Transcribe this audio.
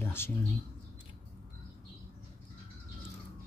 Sini.